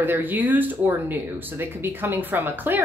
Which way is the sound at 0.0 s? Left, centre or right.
Right.